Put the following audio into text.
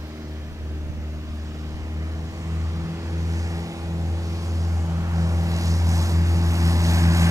(no speech)